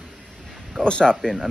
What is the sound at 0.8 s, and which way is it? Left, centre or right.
Speech, left.